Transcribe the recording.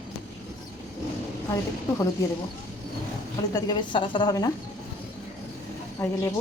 আর এতে একটু হলুদ দিয়ে দেবো। হলুদটা দিলে বেশ সাদা সাদা হবে না। আর এই যে লেবু।